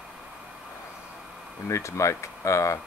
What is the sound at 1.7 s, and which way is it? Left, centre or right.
Speech, left.